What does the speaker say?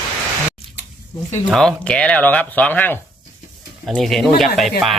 เอาแกะแล้วเหรอครับสองห้าง อันนี้เสียนุ่งยัดไปปลา